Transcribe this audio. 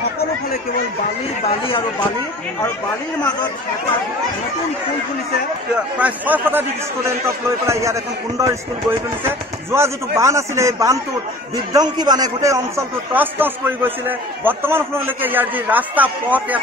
সকলোফালে কেৱল বালি, বালি আৰু বালি, আৰু বালিৰ মাজত এটা নতুন ফুল ফুলিছে। প্ৰায় 6 শতাধিক ষ্টুডেণ্টক লৈ পেলাই ইয়াত এখন সুন্দৰ স্কুল গঢ়ি তুলিছে। যোৱা যিটো বান আছিলে, এই বানটোত বিধ্বংসী বানে গোটেই অঞ্চলটো তছ নচ কৰি গৈছিলে। বৰ্তমান সময়লৈকে ইয়াৰ যি ৰাস্তা পথ।